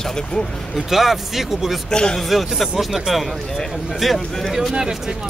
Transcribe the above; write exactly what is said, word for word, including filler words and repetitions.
Але був. Ну та, всіх обов'язково возили. Ти також, напевно. Ти, Піонери приймали.